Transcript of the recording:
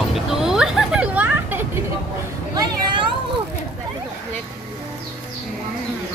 ดู ว่า ไม่เอา เล็ก